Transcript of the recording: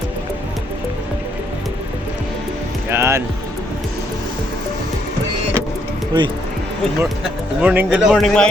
Yan. Uy. Good morning, good morning, mga.